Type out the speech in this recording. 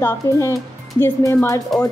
दाखिल हैं, जिसमें मर्द और।